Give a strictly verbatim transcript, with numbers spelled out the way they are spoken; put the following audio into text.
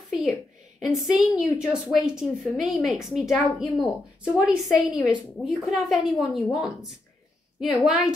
For you. And seeing you just waiting for me makes me doubt you more. So what he's saying here is, you could have anyone you want. You know, why